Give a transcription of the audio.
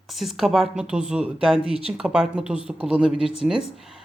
Siz kabartma tozu dendiği için kabartma tozu da kullanabilirsiniz.